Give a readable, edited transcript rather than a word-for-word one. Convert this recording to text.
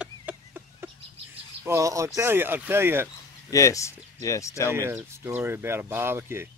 Well, I'll tell you. Yes, tell me. A story about a barbecue.